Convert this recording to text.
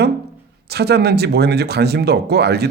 찾았는지 뭐 했는지 관심도 없고 알지도.